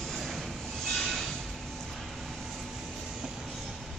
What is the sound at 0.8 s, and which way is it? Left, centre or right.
Train, centre.